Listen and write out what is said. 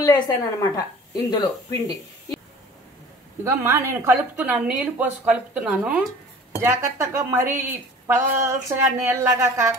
వేసాను అనమాట ఇందులో పిండి. ఇగమ్మా నేను కలుపుతున్నాను, నీళ్ళు పోసి కలుపుతున్నాను జాగ్రత్తగా, మరీ పల్చగా నీళ్ళగా.